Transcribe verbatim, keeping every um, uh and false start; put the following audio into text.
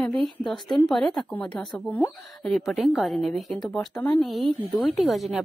ବି ଦଶ ଦିନ ପରେ ତାକୁ ମଧ୍ୟ ସବୁ ମୁଁ ରିପୋର୍ଟିଂ କରିନେବି। କିନ୍ତୁ ବର୍ତ୍ତମାନ ଏଇ ଦୁଇଟି ଗଜିନିଆ।